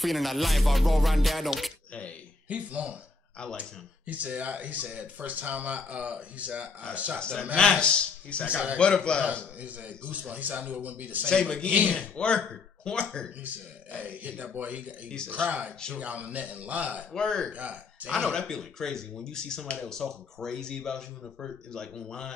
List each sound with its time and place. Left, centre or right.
0.0 s music: centre
2.4 s speech: right
4.1 s speech: right
7.2 s speech: centre
8.5 s speech: right
8.7 s speech: centre
10.1 s a man's voice: right
11.2 s speech: centre
14.4 s a man's voice: right
17.1 s speech: centre
17.5 s speech: right
18.2 s speech: centre